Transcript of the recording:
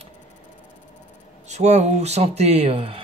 Soit vous vous sentez